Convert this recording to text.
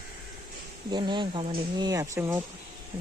เย็นแฮง เข้ามานี่เงียบสงบ